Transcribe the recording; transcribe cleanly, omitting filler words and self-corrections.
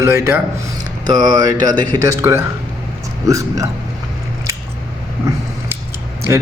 হলো এটা। তো এটা দেখি টেস্ট করে। বিসমিল্লাহ।